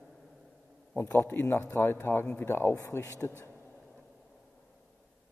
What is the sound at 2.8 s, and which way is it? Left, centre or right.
Speech, left.